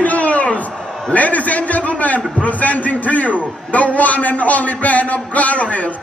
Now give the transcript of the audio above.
Ladies and gentlemen, presenting to you the one and only band of Garo Hills.